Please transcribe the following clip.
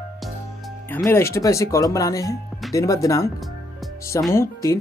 हमें रजिस्टर पर ऐसे कॉलम बनाने हैं, दिन व दिनांक, समूह 3।